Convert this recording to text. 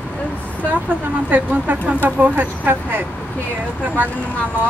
Eu só fazer uma pergunta quanto à borra de café, porque eu trabalho numa loja.